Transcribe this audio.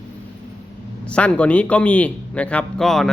สั้นกว่านี้ก็มีนะครับก็นะ